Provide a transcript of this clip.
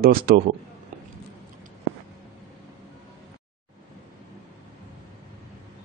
दोस्तों हो।